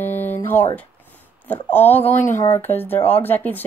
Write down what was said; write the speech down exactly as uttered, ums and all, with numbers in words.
hard. They're all going in hard 'cause they're all exactly the same.